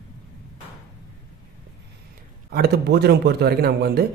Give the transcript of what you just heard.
அடுத்து பூஜை ரூம் பொறுத்த வரைக்கும் நமக்கு வந்து